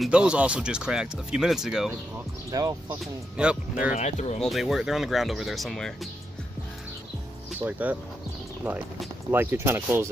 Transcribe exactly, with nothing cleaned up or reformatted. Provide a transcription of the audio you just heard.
Those also just cracked a few minutes ago. They all fucking. Oh, Yep, they're I threw them. Well, they were. They're on the ground over there somewhere. So like that. Like, like you're trying to close it.